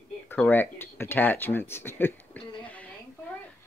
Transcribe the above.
correct attachments. Do they have a name for it?